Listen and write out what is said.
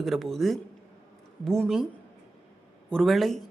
போது பூமி ஒருவேளை.